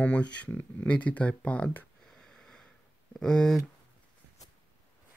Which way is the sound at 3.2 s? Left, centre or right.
Centre.